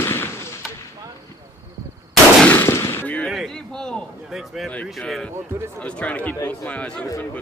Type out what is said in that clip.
Weird. Hey. Thanks, man. Like, Appreciate it. I was trying to keep both my eyes open, but.